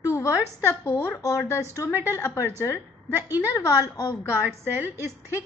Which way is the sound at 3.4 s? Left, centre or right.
Left.